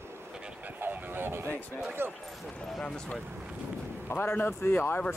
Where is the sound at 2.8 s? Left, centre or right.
Centre.